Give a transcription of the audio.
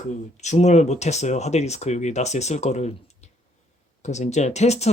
주문을 못했어요. 하드디스크 여기 NAS에 쓸 거를. 그래서 이제 테스트.